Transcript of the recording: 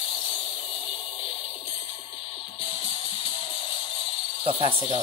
Go fast it goes.